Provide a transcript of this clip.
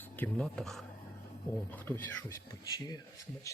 Кімнатах он, хтось щось пече смачне.